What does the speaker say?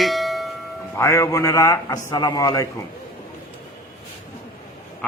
ভাই ও বোনেরা, আসসালামু আলাইকুম।